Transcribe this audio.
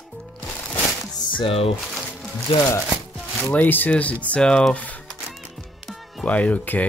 So the laces itself quite okay.